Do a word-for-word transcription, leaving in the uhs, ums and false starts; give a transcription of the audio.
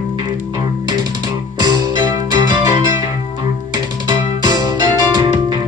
(no speech)